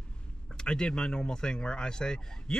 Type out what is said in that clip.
I did my normal thing where I say, you